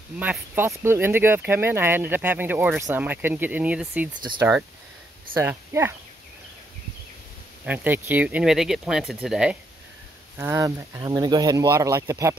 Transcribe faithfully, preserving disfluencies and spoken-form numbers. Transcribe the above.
My false blue indigo have come in. I ended up having to order some. I couldn't get any of the seeds to start. So, yeah. Aren't they cute? Anyway, they get planted today. Um, and I'm gonna go ahead and water like the pepper.